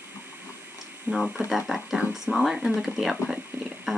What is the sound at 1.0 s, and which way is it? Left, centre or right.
Speech, centre.